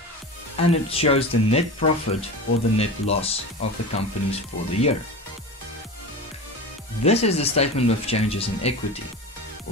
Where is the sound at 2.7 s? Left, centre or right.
Centre.